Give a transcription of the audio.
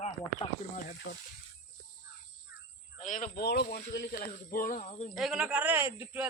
পটাক করে মার হেডশট। একটা বড় বঞ্চ গেলে চলে আসবে, বড়। এগুলো কারে দুটো।